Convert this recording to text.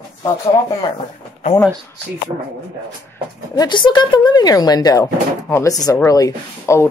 I'll come up in my room. I want to see through my window. Just look out the living room window. Oh, this is a really old